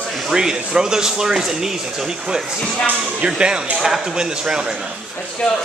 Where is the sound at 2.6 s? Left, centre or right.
Centre.